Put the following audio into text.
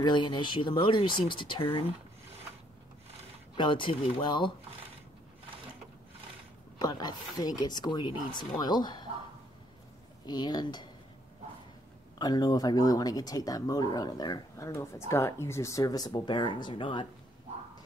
Really an issue. The motor seems to turn relatively well, but I think it's going to need some oil, and I don't know if I really want to take that motor out of there. I don't know if it's got user serviceable bearings or not.